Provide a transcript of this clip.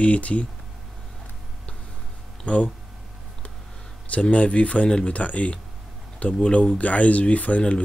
T اهو، سميها V final بتاع A. طب ولو عايز V final.